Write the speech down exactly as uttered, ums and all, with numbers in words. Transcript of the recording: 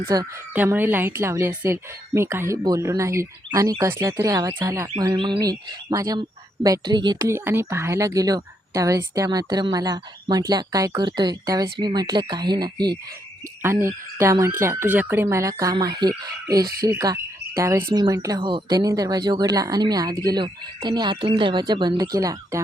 त्यामुळे लाईट लावली असेल. मी काही बोललो नाही आणि कसला तरी आवाज झाला म्हणून मग मी माझ्या बॅटरी घेतली आणि पाहायला गेलो. त्यावेळेस त्या मात्र मला म्हटल्या, काय करतोय? त्यावेळेस मी म्हटलं, काही नाही. आणि त्या म्हटल्या, तुझ्याकडे मला काम आहे, येशील का? त्यावेळेस मी म्हटलं, हो. त्यांनी दरवाजा उघडला आणि मी आत गेलो. त्यांनी आतून दरवाजा बंद केला. त्या.